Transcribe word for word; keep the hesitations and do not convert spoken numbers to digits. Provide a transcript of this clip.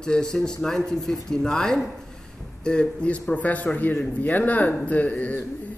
Uh, since nineteen fifty-nine, uh, he is professor here in Vienna, and uh,